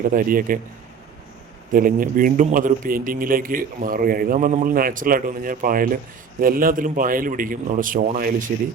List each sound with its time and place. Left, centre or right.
0.1 s a man's voice: right
1.7 s a man's voice: right